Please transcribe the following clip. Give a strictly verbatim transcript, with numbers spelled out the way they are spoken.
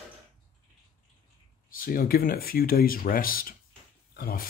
See, I've given it a few days rest and I've